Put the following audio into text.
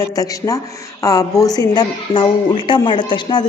ತಕ್ಷಣ ಬೋಸಿಂದ ನಾವು ಉಲ್ಟಾ ಮಾಡಿದ ತಕ್ಷಣ ಅದು.